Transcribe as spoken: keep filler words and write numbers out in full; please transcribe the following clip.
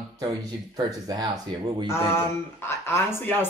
Told you should purchase a house here. What were you thinking? Um, I, honestly, I was.